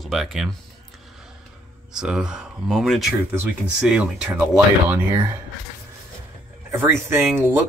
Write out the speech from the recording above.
Back in. So, a moment of truth, as we can see, let me turn the light on here. Everything looks